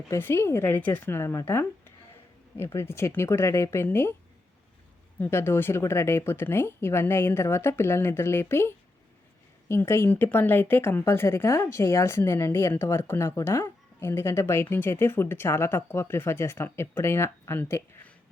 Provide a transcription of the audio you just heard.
చెప్పేసి రెడీ చేస్తున్నాను అనమాట. ఇప్పుడు ఇది చట్నీ కూడా రెడీ అయిపోయింది. ఇంకా దోశలు కూడా రెడీ అయిపోతున్నాయి. ఇవన్నీ అయిన తర్వాత పిల్లల్ని నిద్రలేపి ఇంకా ఇంటి పనులు అయితే కంపల్సరీగా చేయాల్సిందేనండి, ఎంత వర్క్ ఉన్నా కూడా. ఎందుకంటే బయట నుంచి అయితే ఫుడ్ చాలా తక్కువ ప్రిఫర్ చేస్తాం ఎప్పుడైనా అంతే.